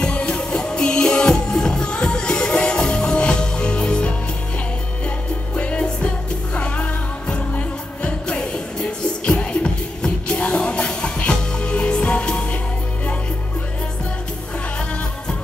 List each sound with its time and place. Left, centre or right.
0.0 s music: centre
5.6 s music: centre